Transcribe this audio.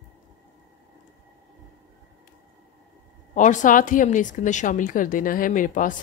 और साथ ही हमने इसके अंदर शामिल कर देना है, मेरे पास।